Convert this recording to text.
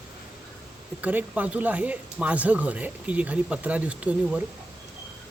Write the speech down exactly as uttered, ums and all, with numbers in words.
Correct बाजूला आहे माझं घर आहे की जे खाली पत्रा दिसतो आणि वर.